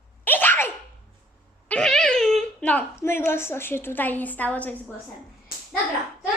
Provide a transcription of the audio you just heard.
Idziemy! No, mój głos to się tutaj nie stało, coś z głosem. Dobra, to